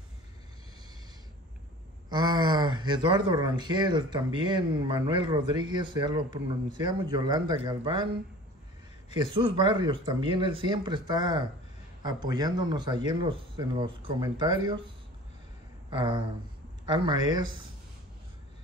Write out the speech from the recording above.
Ah, Eduardo Rangel también, Manuel Rodríguez, ya lo pronunciamos, Yolanda Galván, Jesús Barrios también, él siempre está apoyándonos allí en los comentarios. Alma es.